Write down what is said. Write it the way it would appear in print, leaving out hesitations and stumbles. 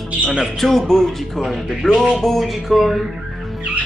I have two bougie koi, the blue bougie koi.